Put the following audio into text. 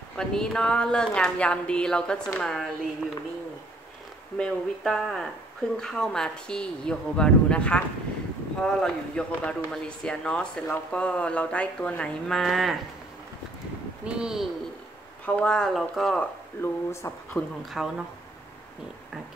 วันนี้เนาะเลิกงามยามดีเราก็จะมารีวิวนี่ เมลวิต้าเพิ่งเข้ามาที่โยโฮบารูนะคะ เพราะเราอยู่โยโฮบารูมาเลเซียเนาะเสร็จแล้วก็เราได้ตัวไหนมา นี่ เพราะว่าเราก็รู้สรรพคุณของเขาเนาะ นี่